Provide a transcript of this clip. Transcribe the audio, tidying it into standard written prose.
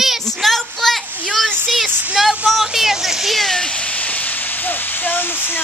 See a snowflake? You want to see a snowball here? They're huge. Look, show them a snow.